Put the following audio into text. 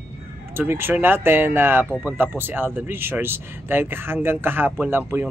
To make sure natin na pupunta po si Alden Richards dahil hanggang kahapon lang po yung